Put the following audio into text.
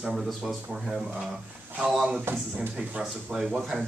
Number this was for him, how long the piece is going to take for us to play, what kind of